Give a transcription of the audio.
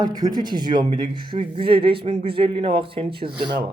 Kötü çiziyorum bir de. Şu güzel resmin güzelliğine bak, senin çizdiğine bak.